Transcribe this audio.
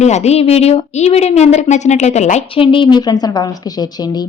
అది ఈ వీడియో. ఈ వీడియో మీ అందరికి నచ్చినట్లయితే లైక్ చేయండి, మీ ఫ్రెండ్స్ అండ్ ఫ్యామిలీస్కి షేర్ చేయండి.